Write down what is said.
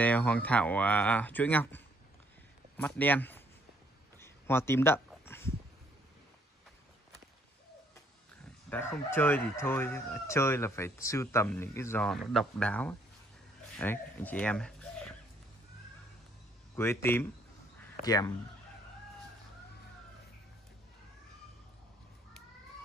Hoàng thảo chuỗi ngọc, mắt đen, hoa tím đậm. Đã không chơi thì thôi, đã chơi là phải sưu tầm những cái giò nó độc đáo. Đấy anh chị em. Quế tím kèm.